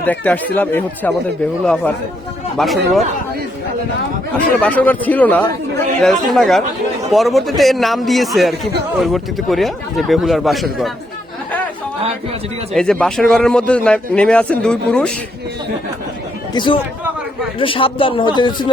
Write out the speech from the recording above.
দেখতে আসছিলাম, এই হচ্ছে আমাদের বেহুলা আবার বাসরঘর। আসলে বাসরঘর ছিল না, স্নানাগার। পরবর্তীতে এর নাম দিয়েছে আর কি, পরবর্তীতে করিয়া যে বেহুলার বাসরঘর। এই যে বাসর ঘরের মধ্যে নেমে আছেন দুই পুরুষ। কিছু একটু সাবধান হতে।